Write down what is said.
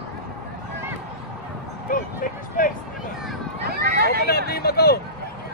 Go, take your space, Lima. Open up, Lima, go.